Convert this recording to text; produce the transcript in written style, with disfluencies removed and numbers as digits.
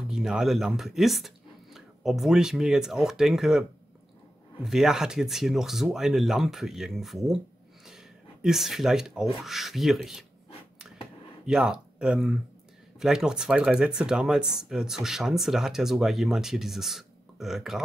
Originale Lampe ist. Obwohl ich mir jetzt auch denke, wer hat jetzt hier noch so eine Lampe irgendwo? Ist vielleicht auch schwierig. Ja, vielleicht noch zwei, drei Sätze damals zur Schanze. Da hat ja sogar jemand hier dieses